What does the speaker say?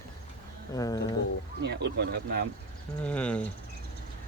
เออ เทอร์โบเนี่ยอุดหมดครับน้ำ นี่